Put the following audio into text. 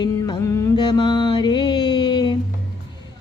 മങ്കമാരേ.